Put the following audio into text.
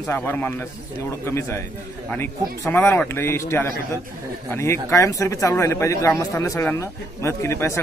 आभार मानण्यास एवढं कमीच आहे आणि खूप समाधान वाटलं हे ST आल्याबद्दल आणि हे कायमस्वरूपी चालू राहिले पाहिजे. ग्रामस्थांना सगळ्यांना मदत केली पाहिजे.